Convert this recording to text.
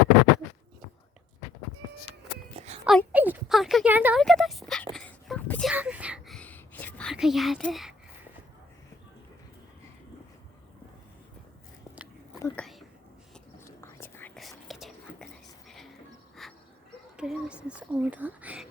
Ay, Elif parka geldi arkadaşlar. Ne yapacağım? Elif parka geldi. Bakayım. Ağacın arkasına geçelim arkadaşlar. Görüyor musunuz orada?